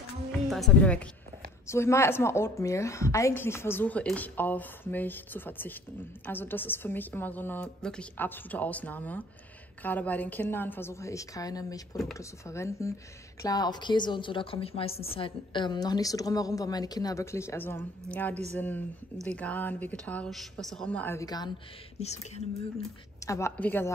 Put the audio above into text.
Da ist er wieder weg. So, ich mache erstmal Oatmeal. Eigentlich versuche ich, auf Milch zu verzichten. Also das ist für mich immer so eine wirklich absolute Ausnahme. Gerade bei den Kindern versuche ich, keine Milchprodukte zu verwenden. Klar, auf Käse und so, da komme ich meistens halt noch nicht so drum herum, weil meine Kinder wirklich, also ja, die sind vegan, vegetarisch, was auch immer, aber vegan nicht so gerne mögen. Aber wie gesagt,